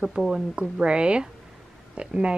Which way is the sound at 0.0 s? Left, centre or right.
Centre.